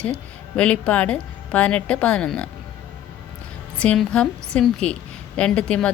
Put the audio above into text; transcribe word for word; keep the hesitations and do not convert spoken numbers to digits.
വെളിപ്പാട് പതിനെട്ട് പതിനൊന്ന്. സിംഹം, സിംഹി. രണ്ട് തിമ.